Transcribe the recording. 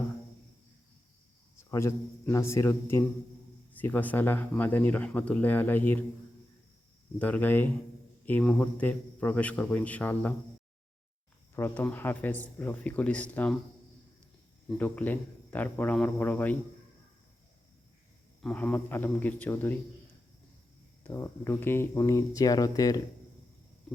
হযরত নাসিরউদ্দিন সিফাসালাহ মাদানী রহমতুল্লাহ আলাইহির দরগাহে এই মুহূর্তে প্রবেশ করব ইনশাআল্লাহ। প্রথম হাফেজ রফিকুল ইসলাম ঢুকলেন, তারপর আমার বড় ভাই মোহাম্মদ আলমগীর চৌধুরী। তো ঢুকেই উনি জিয়ারতের।